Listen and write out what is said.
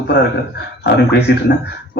சூப்பராக இருக்கு அப்படின்னு பேசிட்டு இருந்தேன்.